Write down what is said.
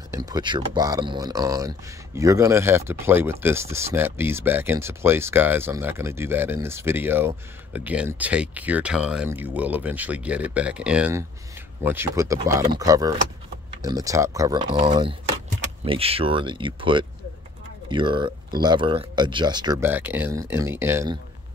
and put your bottom one on. You're going to have to play with this to snap these back into place, guys. I'm not going to do that in this video. Again, take your time. You will eventually get it back in. Once you put the bottom cover and the top cover on, make sure that you put your lever adjuster back in the end.